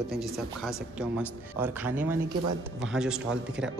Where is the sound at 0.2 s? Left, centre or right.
Centre.